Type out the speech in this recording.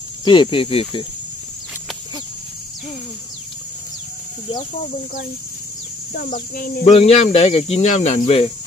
พี่ พี่ พี่ พี่ เดี๋ยวขอเบิ่งก่อน ต้นบักใหญ่หนึ่ง เบิ่งยามใดก็กินยามนั้นเว้ย